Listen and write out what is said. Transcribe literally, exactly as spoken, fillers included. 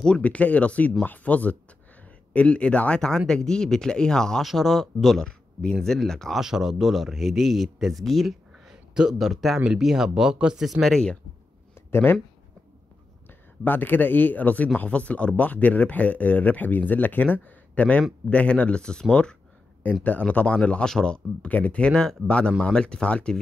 بتلاقي رصيد محفظة الايداعات عندك دي بتلاقيها عشرة دولار، بينزل لك عشرة دولار هدية تسجيل تقدر تعمل بيها باقة استثمارية. تمام. بعد كده إيه؟ رصيد محفظة الأرباح دي الربح، الربح بينزل لك هنا. تمام. ده هنا الاستثمار. انت أنا طبعا العشرة كانت هنا بعد ما عملت فعلت.